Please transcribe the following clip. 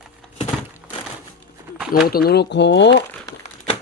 요것도 넣어놓고.